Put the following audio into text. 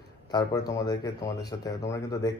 তারপরে তোমাদের সাথে তোমরা কিন্তু দেখতে।